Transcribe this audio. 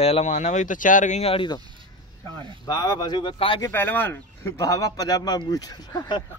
पहलवान है भाई, तो चार गई गाड़ी तो। बाबा बसु का के पहलवान बाबा पजामा मुंह।